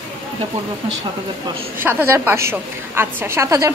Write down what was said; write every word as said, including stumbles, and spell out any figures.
এটা পড়বে আপনার সাত হাজার পাঁচশো। সাত হাজার পাঁচশো। আচ্ছা, সাত হাজার।